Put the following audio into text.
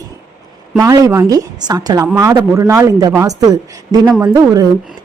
மாலை வாங்கி சாற்றலாம். மாதம் ஒரு நாள் இந்த வாஸ்து தினம் வந்து ஒரு